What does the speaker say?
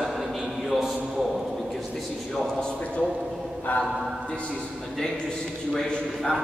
Certainly need your support because this is your hospital and this is a dangerous situation. If